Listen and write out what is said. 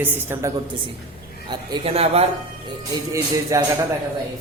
সিস্টেমটা করতেছি। আর এখানে আবার এই যে জায়গাটা দেখা যায়।